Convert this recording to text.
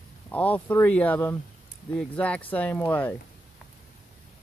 All three of them the exact same way.